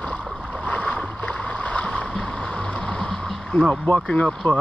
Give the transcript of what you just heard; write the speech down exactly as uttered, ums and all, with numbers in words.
Now walking up uh,